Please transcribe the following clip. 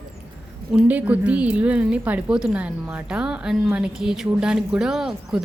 ఉండే కొద్దీ ఇల్లులన్నీ పడిపోతున్నాయి అన్నమాట. అండ్ మనకి చూడడానికి కూడా.